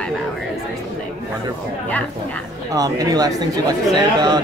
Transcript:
5 hours or something. Wonderful. Yeah. Any last things you'd like to say about